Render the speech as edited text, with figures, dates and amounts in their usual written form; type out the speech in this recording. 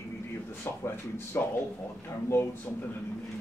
DVD of the software to install or download something and